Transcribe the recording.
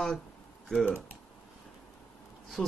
그.